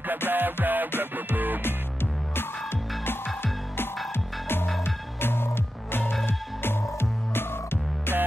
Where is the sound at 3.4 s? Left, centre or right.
Left.